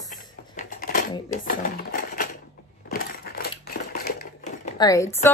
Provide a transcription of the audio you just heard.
Right, this one. All right, so.